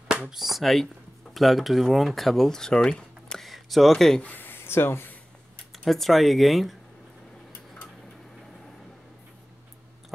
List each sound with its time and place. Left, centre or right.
0.2 s speech: centre
3.4 s speech: centre
4.2 s speech: left
5.7 s speech: centre